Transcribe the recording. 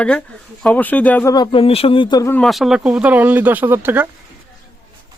লাগে অবশ্যই দেওয়া যাবে, আপনার নিঃসন্দেহে নিতে পারবেন। মাশাআল্লাহ কবুতর অনলি 10,000 টাকা।